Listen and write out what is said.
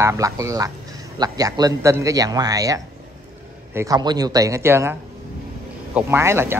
Làm lặt lặt lặt vặt linh tinh cái dàn ngoài á thì không có nhiêu tiền hết trơn á. Cục máy là chở.